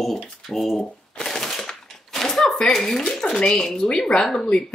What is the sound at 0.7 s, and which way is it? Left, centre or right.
Shuffling cards, centre.